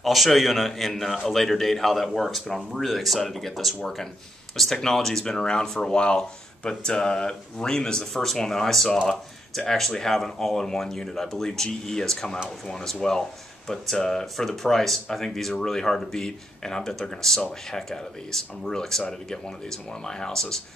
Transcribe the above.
I'll show you in a later date how that works, but I'm really excited to get this working. This technology has been around for a while, but Rheem is the first one that I saw to actually have an all-in-one unit. I believe GE has come out with one as well. But for the price, I think these are really hard to beat, and I bet they're going to sell the heck out of these. I'm really excited to get one of these in one of my houses.